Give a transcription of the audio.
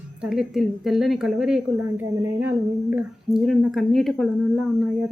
తలెత్తింది. తెల్లని కలువరేకుల్లాంటి ఆమె నయనాలు నిండా నీరున్న కన్నీటి కొలనుల్లా ఉన్నాయి.